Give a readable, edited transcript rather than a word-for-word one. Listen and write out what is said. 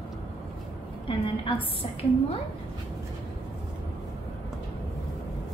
And then our second one.